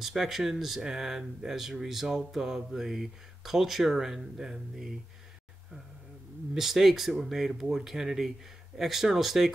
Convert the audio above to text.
Inspections, and as a result of the culture and the mistakes that were made aboard Kennedy, external